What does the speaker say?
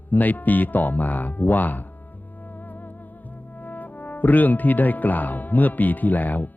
ในปีต่อมาว่า เรื่องที่ได้กล่าวเมื่อปีที่แล้ว